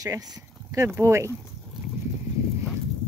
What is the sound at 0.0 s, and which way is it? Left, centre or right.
Speech, right.